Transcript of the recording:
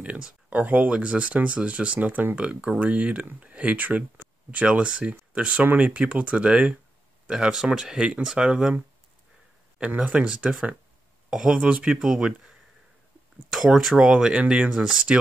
Indians. Our whole existence is just nothing but greed and hatred, jealousy. There's so many people today that have so much hate inside of them, and nothing's different. All of those people would torture all the Indians and steal